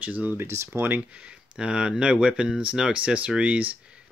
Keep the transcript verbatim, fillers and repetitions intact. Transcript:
Which is a little bit disappointing. Uh, no weapons, no accessories.